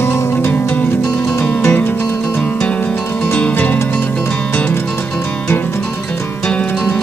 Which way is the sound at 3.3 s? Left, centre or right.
Centre.